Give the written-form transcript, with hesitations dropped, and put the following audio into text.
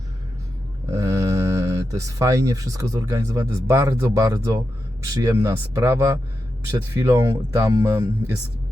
To jest fajnie wszystko zorganizowane, to jest bardzo, bardzo przyjemna sprawa. Przed chwilą tam jest.